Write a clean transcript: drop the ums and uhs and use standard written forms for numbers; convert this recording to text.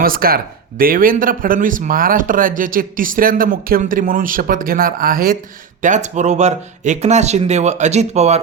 नमस्कार. देवेंद्र फडणवीस महाराष्ट्र राज्याचे तिसऱ्यांदा मुख्यमंत्री म्हणून शपथ घेणार आहेत. त्याचबरोबर एकनाथ शिंदे व अजित पवार.